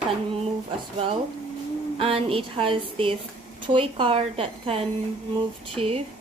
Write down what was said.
Can move as well, and it has this toy car that can move too.